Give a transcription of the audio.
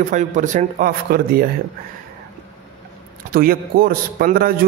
5% of कर दिया है। तो ये कोर्स 15 जून।